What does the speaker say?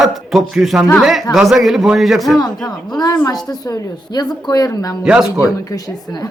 Topçuysan bile gaza gelip oynayacaksın. Tamam. Bunu her maçta söylüyorsun. Yazıp koyarım ben bunu Yaz koy. videonun köşesine.